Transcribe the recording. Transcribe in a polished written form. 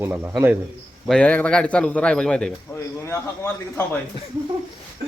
कोणाला हा नाही रे. भैया, एकदा गाडी चालवतो रायबाजी माहिती आहे का? होय, मी हाक मारली की थांबायचं.